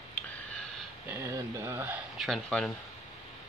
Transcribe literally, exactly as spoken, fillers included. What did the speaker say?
And uh, trying to find an